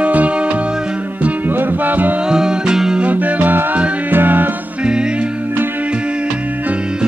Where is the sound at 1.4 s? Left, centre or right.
Right.